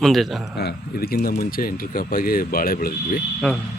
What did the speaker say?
ಮುಂದೆ. ಹಾಂ, ಇದಕ್ಕಿಂತ ಮುಂಚೆ ಇಂಟರ್ಕ್ರಾಪ್ ಆಗಿ ಬಾಳೆ ಬೆಳೆದಿದ್ವಿ.